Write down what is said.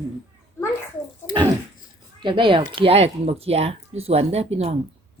มันขึ้นจะไม่ อยากได้เอาเคียอยากกินบักเคียอยู่สวนเด้อพี่น้อง